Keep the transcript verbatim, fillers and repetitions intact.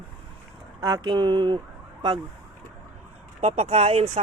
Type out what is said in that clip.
Aking pagpapakain sa